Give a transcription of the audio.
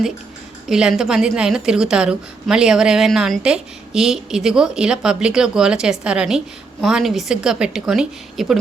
వీళ్ళు ఎంతమందినైనా తిరుగుతారు. మళ్ళీ ఎవరేమైనా అంటే ఇదిగో ఇలా పబ్లిక్లో గోల చేస్తారని మొహాన్ని విసుగ్గా పెట్టుకొని ఇప్పుడు.